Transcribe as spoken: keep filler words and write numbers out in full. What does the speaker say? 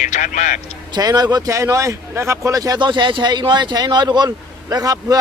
ห็นชัดมาก แชร์หน่อยคนแชร์หน่อยนะครับคนละแชร์สองแชร์แชร์อีกหน่อยแชร์หน่อยทุกคนนะครับเพื่อ